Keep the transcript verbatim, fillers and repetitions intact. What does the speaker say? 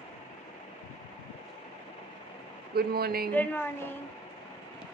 Good morning. Good morning.